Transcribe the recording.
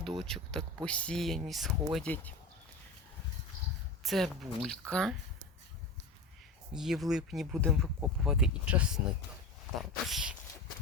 Рядочок так посіяні, сходять. Це булька. Її в липні будемо викопувати, і часник також.